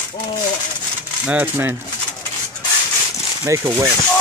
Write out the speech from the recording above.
Earthman. Make a way.